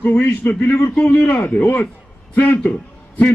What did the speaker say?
Колишньо біля Верховної Ради. Ось, центр.